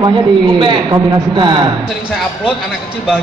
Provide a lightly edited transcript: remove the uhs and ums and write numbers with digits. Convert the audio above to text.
Semuanya dikombinasikan. Nah, sering saya upload anak kecil bahagia.